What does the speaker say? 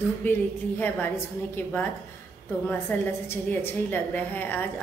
धूप भी निकली है बारिश होने के बाद, तो माशाअल्लाह से चलिए अच्छा ही लग रहा है आज।